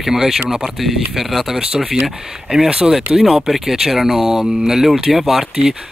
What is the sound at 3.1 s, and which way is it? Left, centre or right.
Speech, centre.